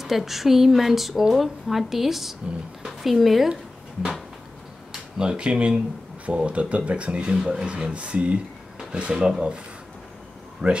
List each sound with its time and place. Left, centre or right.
0.0 s speech: centre
4.9 s speech: centre
9.1 s speech: centre
10.6 s speech: centre